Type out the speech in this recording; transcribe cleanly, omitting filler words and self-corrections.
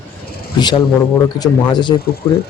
বিশাল বড় বড় কিছু মাছ আছে এই পুকুরে।